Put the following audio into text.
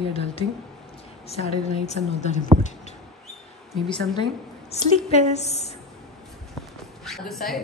Adulting, Saturday nights are not that important. Maybe sometime sleep is. Other side.